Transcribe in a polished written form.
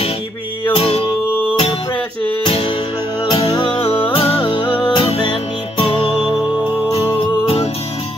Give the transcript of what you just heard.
Keep your precious love and before.